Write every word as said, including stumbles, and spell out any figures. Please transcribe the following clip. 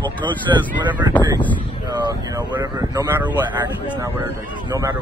Well, Coach says whatever it takes. Uh, you know, whatever, no matter what, actually, it's not whatever it takes. It's no matter.